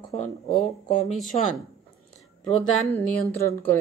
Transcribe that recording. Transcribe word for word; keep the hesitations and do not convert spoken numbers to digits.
ও commission প্রদান নিয়ন্ত্রণ করে।